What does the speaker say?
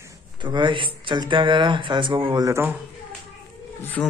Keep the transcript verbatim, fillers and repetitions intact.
तो गाइस चलते हैं ज़रा, साइज को बोल देता हूँ। जूम।